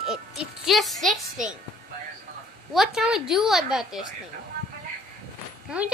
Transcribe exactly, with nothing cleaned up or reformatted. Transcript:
It, it's just this thing. What can we do about this thing? Can we